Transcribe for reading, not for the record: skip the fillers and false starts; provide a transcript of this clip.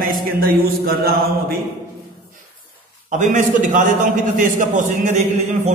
मैं इसके अंदर यूज कर रहा हूं। अभी मैं इसको दिखा देता हूं कितना तेज का प्रोसेसिंग है। देख लीजिए, मैं।